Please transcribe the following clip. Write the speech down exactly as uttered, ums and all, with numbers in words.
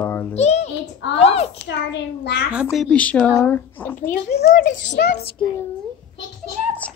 It all started last Hi, baby Shark. And put your finger in, it's not scary. It's not.